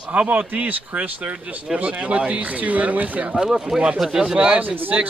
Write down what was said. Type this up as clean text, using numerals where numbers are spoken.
How about these, Chris? They're just put these two in with them. You want to put these in? 5s and 6.